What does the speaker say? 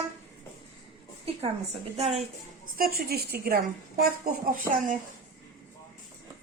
Klikamy sobie dalej. 130 gram płatków owsianych.